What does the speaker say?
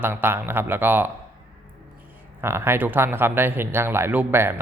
ต่างๆนะครับ แล้วก็ ให้ทุกท่านนะครับได้เห็นอย่างหลายรูปแบบ